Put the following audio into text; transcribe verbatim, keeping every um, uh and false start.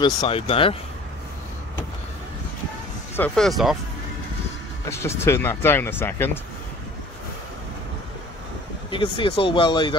Side now. So first off, let's just turn that down a second. You can see it's all well laid